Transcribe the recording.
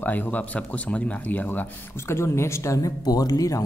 I hope आप सबको समझ में आ गया होगा। उसका जो नेक्स्ट टर्म है पोरली।